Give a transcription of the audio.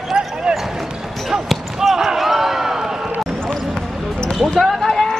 冇上啦，家爺！